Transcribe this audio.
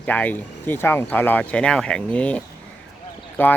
ใจที่ช่องทล Channel แห่งนี้ ก่อน